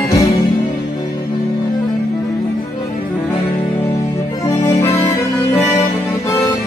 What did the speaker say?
(no speech)